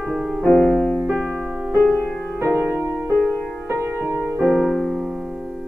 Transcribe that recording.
(no speech)